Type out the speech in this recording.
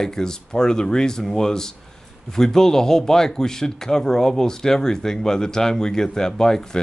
Is part of the reason was if we build a whole bike, we should cover almost everything by the time we get that bike finished.